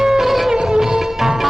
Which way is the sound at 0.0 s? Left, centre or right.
Centre.